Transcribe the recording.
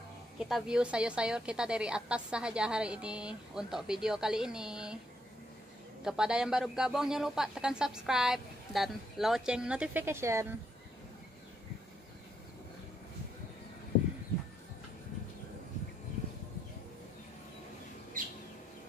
Kita view sayur-sayur kita dari atas sahaja hari ini untuk video kali ini. Kepada yang baru bergabung, jangan lupa tekan subscribe dan loceng notification.